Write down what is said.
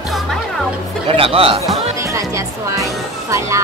Rất là có à. Đây là trà xoài, xoài.